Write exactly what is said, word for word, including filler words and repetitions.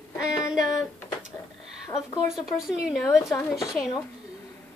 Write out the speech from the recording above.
And, uh, of course, the person you know, it's on his channel.